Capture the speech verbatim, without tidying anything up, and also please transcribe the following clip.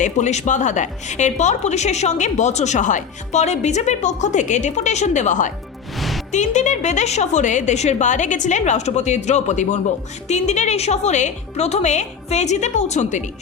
Police বাধা দেয়। এরপর পুলিশের সঙ্গে বচসা হয়। পরে বিজেপির পক্ষ থেকে ডেপুটেশন দেওয়া হয়। তিন দিনের বিদেশ সফরে দেশের বাইরে গেছিলেন রাষ্ট্রপতি দ্রৌপদী মুর্মু। তিন দিনের এই সফরে প্রথমে ফিজিতে পৌঁছন তিনি।